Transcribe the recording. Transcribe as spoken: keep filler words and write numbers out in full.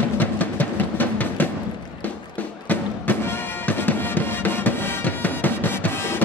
(no speech)